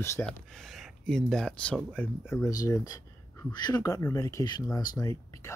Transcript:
Step in that so a resident who should have gotten her medication last night because